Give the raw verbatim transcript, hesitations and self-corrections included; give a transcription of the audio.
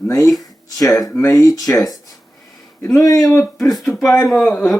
На їх честь, на її честь. Ну і от приступаємо.